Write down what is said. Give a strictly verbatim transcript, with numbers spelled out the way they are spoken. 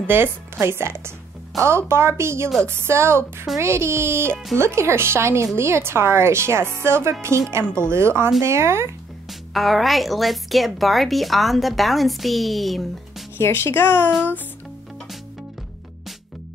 This playset. Oh, Barbie, you look so pretty. Look at her shiny leotard. She has silver, pink, and blue on there. All right, let's get Barbie on the balance beam. Here she goes.